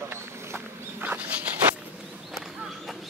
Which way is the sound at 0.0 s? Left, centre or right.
Right.